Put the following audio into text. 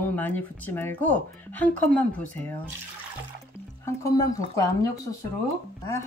너무 많이 붓지 말고 한 컵만 부으세요. 한 컵만 붓고 압력솥으로.